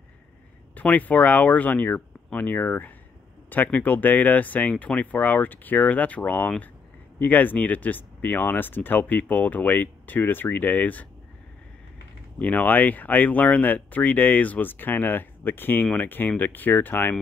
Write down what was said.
24 hours on your technical data saying 24 hours to cure, that's wrong. You guys need to just be honest and tell people to wait 2 to 3 days. You know, I learned that 3 days was kind of the king when it came to cure time.